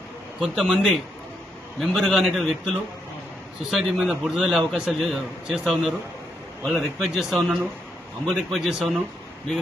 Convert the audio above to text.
కొంతమంది మెంబర్ కానిటువంటి వ్యక్తులు సొసైటీ మీద బురదలే అవకాశాలు చేస్తూ ఉన్నారు. వాళ్ళ రిక్వెస్ట్ చేస్తూ ఉన్నాను, అమలు రిక్వెస్ట్ చేస్తా ఉన్నాను. మీకు.